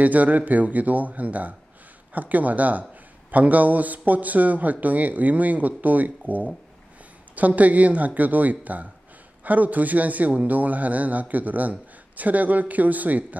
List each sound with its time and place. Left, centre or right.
0.0 s a man's voice: right